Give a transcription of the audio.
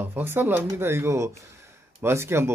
박살납니다. 이거 맛있게 한번.